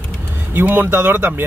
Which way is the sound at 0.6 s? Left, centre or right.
Right.